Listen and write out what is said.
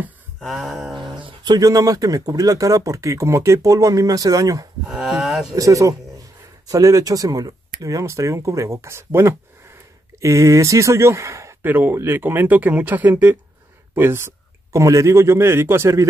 Ah. Soy yo nada más que me cubrí la cara porque como aquí hay polvo a mí me hace daño. Ah, sí. Es eso. Sale, de hecho, le hubiéramos traído un cubrebocas. Bueno, sí soy yo, pero le comento que mucha gente, pues, como le digo, yo me dedico a hacer videos.